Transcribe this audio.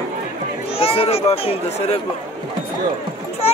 दशहरे को आखिर दशहरे को।